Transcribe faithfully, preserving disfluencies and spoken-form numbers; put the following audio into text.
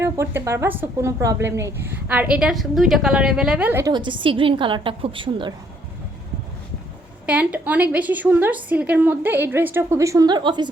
পরতে পারবা, সো কোনো প্রবলেম নেই। আর এটার দুইটা কালার অ্যাভেলেবেল। এটা হচ্ছে সি গ্রিন কালারটা খুব সুন্দর, প্যান্ট অনেক বেশি সুন্দর সিল্কের মধ্যে। এই ড্রেসটা খুবই সুন্দর, অফিস।